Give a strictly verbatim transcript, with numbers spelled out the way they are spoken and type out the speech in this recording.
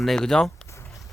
네, 그죠?